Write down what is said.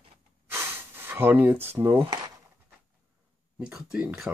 Habe ich jetzt noch Nikotin gekauft?